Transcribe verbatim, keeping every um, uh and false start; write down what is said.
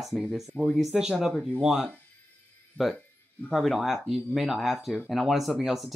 Me this, well, we can stitch that up if you want, but you probably don't have, you may not have to. And I wanted something else to